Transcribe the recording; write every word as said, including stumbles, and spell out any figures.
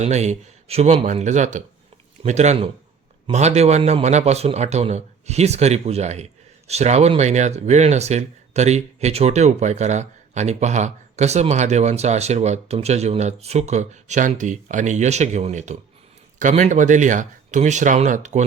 घालणंही शुभ मानलं जातं. मित्रांनो, महादेवांना मनापासून आठवणं हीच खरी पूजा आहे. श्रावण महिन्यात वेळ नसेल तरी हे छोटे उपाय करा आणि पहा कसं महादेवांचा आशीर्वाद तुमच्या जीवनात सुख, शांती आणि यश घेऊन येतो. कमेंटमध्ये लिहा, तुम्ही श्रावणात कोण.